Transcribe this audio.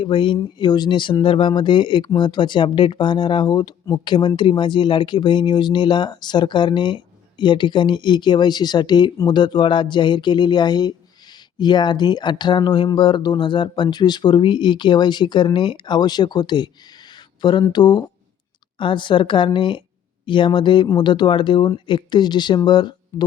बहीण योजनेसंदर्भामध्ये एक महत्त्वाचे अपडेट पाहणार आहोत. मुख्यमंत्री माझी लाडकी बहीण योजनेला सरकारने या ठिकाणी eKYCसाठी मुदतवाढ आज जाहीर केलेली आहे. याआधी 18 नोव्हेंबर 2025 पूर्वी eKYC करणे आवश्यक होते, परंतु आज सरकारने यामध्ये मुदतवाढ देऊन 31 डिसेंबर.